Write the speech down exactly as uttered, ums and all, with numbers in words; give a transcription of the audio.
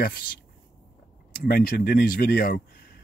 Jeffs mentioned in his video.